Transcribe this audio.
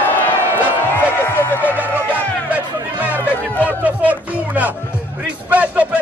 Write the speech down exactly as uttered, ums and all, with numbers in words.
La che siete degli arroganti pezzo di merda e ti porto fortuna. Rispetto per